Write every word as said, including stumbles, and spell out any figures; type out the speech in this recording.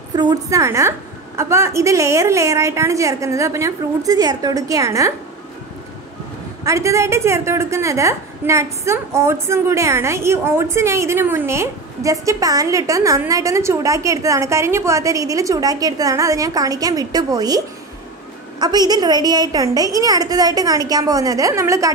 Fruits ആണ്. അപ്പോൾ ഇത് ലെയർ ലെയറായിട്ടാണ് ചേർക്കുന്നത്. അപ്പോൾ ഞാൻ ഫ്രൂട്ട്സ് ചേർത്ത് കൊടുക്കുകയാണ്. അടുത്തതായിട്ട് ചേർത്ത് കൊടുക്കുന്നത് നട്ട്സും ഓട്സും കൂടെയാണ്. ഈ ഓട്സ് ഞാൻ ഇതിനു മുന്നേ ജസ്റ്റ് പാനിലിട്ട് നന്നായിട്ടൊന്ന് ചൂടാക്കി എടുത്തതാണ്, കരിഞ്ഞു പോകാത്ത രീതിയിൽ ചൂടാക്കി എടുത്തതാണ്. അത് ഞാൻ കാണിക്കാൻ വിട്ടുപോയി. അപ്പോൾ ഇത് റെഡി ആയിട്ടുണ്ട്. ഇനി അടുത്തതായിട്ട് കാണിക്കാൻ പോകുന്നത് നമ്മൾ